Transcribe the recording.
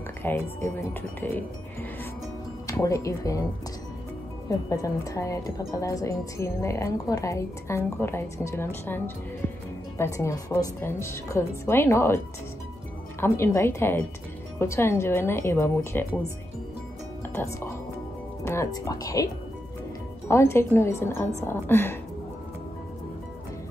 Guys, even today kule event, but I'm tired. Iphapalazo ingithini, like angikho right nje namhlanje, but ngiyafosta nje because why not? I'm invited. Kuthiwa nje wena iba muhle uze, that's all. Ngathi okay, I won't take no as an answer.